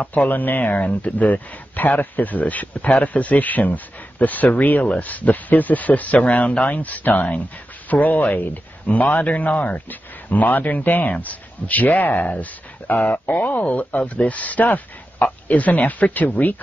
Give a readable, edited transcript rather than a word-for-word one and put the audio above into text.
Apollinaire and the pataphysicians, the surrealists, the physicists around Einstein, Freud, modern art, modern dance, jazz, all of this stuff is an effort to